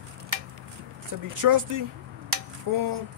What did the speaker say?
To be trusty, form,